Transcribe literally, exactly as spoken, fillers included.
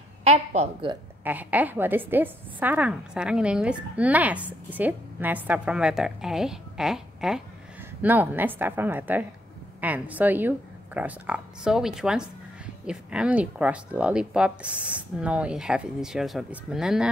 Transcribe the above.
Apple, good. Eh, eh, what is this? Sarang. Sarang in English, nest. Is it? Nest start from letter A, E, E. No, nest start from letter N. So you cross out. So which ones? If M, you cross the lollipop. S, no, it have initial sound is banana.